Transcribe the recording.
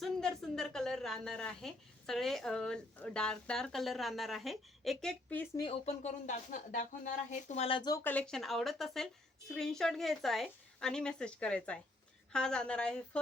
सुंदर सुंदर कलर राहणार आहे. सगळे dark dark colour राहणार आहे. एक एक पीस मी ओपन करून दाखवणार आहे. तुम्हाला जो कलेक्शन आवडत असेल, स्क्रीनशॉट घ्यायचा आहे आणि मेसेज करायचा आहे. हा जाणार आहे.